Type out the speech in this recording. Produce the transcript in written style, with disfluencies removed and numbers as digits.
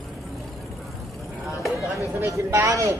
Dito kami sa may simbahan eh.